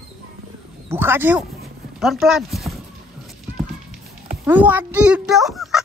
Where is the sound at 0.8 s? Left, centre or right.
Centre.